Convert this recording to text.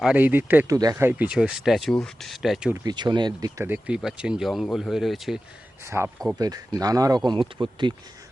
আর এই দিকটা একটু দেখাই, পিছনে স্ট্যাচুর পিছনের দিকটা দেখতেই পাচ্ছেন জঙ্গল হয়ে রয়েছে, সাপ খোপের নানা রকম উৎপত্তি।